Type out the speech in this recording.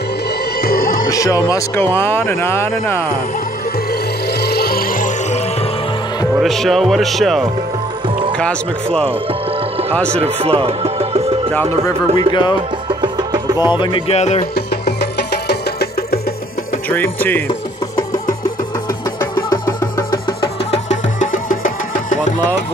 The show must go on and on and on. What a show, what a show. Cosmic flow, positive flow. Down the river we go, evolving together. The dream team. One love.